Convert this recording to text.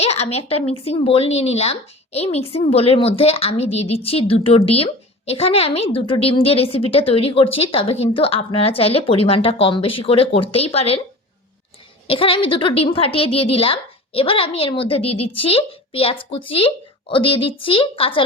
আমি একটা mixing bowl নিয়ে নিলাম। এই মিক্সিং বোলের মধ্যে আমি দিয়ে দিচ্ছি দুটো ডিম। এখানে আমি দুটো ডিম দিয়ে রেসিপিটা তৈরি করছি, তবে কিন্তু আপনারা চাইলে পরিমাণটা কম বেশি করে করতেই পারেন। এখানে আমি দুটো ডিম ফাটিয়ে দিয়ে দিলাম। এবার আমি এর মধ্যে দিয়ে দিচ্ছি পেঁয়াজ কুচি ও দিয়ে দিচ্ছি কাঁচা।